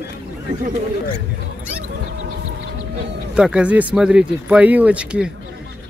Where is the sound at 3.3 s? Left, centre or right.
Centre.